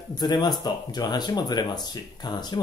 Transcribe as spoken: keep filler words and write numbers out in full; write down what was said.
ずれますと上半身もずれますし、下半身も